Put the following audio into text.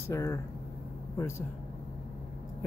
There, where's the?